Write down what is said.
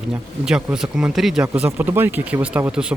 Дякую за коментарі, дякую за вподобайки, які ви ставите.